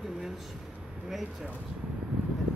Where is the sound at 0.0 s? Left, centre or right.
Centre.